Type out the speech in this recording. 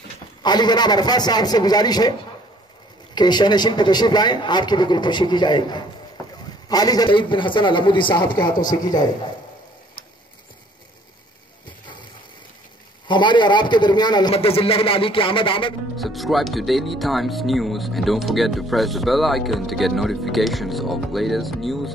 आली जनाब अरफात साहब से गुजारिश है कि शहनशीन पर तशरीफ लाएं, आपकी भी गुलपोशी की जाए। आली सईद बिन हसन अल-अमूदी साहब के हाथों से की जाए। हमारे और आपके दरमियान अल-मद्दज़िल्लाहु अली की आमद आमद। Subscribe to Daily Times News and don't forget to press the bell icon to get notifications of latest news.